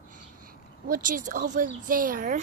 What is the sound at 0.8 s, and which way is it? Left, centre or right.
Speech, right.